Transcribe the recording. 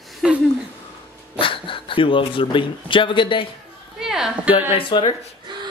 He loves her bean. Did you have a good day? Yeah. Do you like my sweater?